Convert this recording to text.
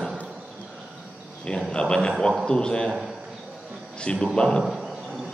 Ya, nggak banyak waktu saya, sibuk banget.